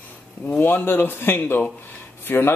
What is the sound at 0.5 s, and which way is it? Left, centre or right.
Speech, left.